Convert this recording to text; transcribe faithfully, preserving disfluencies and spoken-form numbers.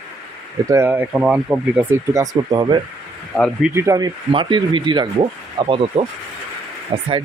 এটা এখনও আনকমপ্লিট আছে, একটু কাজ করতে হবে। আর ভিটিটা আমি মাটির ভিটি রাখবো আপাতত, আর সাইড।